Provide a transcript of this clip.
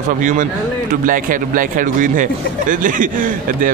From human to black hair to black hair to green hair. And they